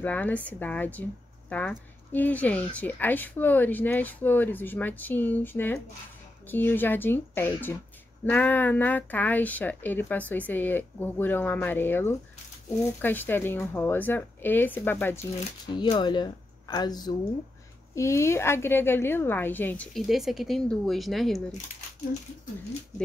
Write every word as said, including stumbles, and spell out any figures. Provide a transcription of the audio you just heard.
Lá na cidade, tá? E, gente, as flores, né? As flores, os matinhos, né? Que o jardim pede. Na, na caixa, ele passou esse gorgurão amarelo, o castelinho rosa, esse babadinho aqui, olha, azul, e a grega lilás, gente. E desse aqui tem duas, né, Hilary? Uhum.